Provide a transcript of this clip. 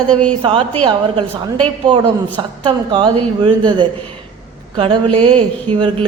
கதவை சாத்தி அவர்கள் சண்டை போடும் சத்தம் காதில் விழுந்தது. கடவுளே, இவர்களுக்கு.